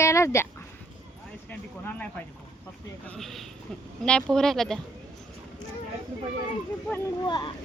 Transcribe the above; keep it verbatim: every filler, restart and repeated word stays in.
सगळ्यालाच द्या. Ice candy कोणाला नाही पाहिजे, फक्त एका. नाही, पोहरायला द्या. पण.